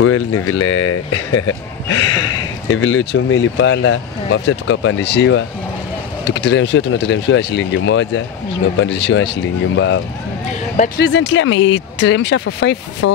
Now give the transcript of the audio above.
Fuel ni vile uchumi ilipanda, mafuta tukapandishiwa, tukiteremshiwa tunateremshiwa shilingi 1, tunapandishiwa shilingi mbao. But recently ameiteremsha for 5 for.